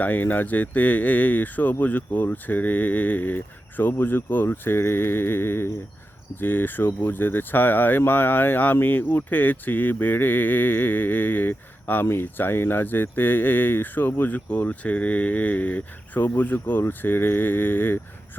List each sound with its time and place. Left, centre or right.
0.0 s speech: left